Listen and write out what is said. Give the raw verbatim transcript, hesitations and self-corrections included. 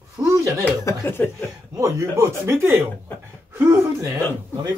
ふうじゃねえよ、お前。もう言う、もう冷てえよ、お前。ふうふうってねえの。